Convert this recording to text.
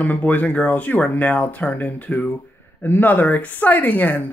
Boys and girls, you are now turned into another exciting end.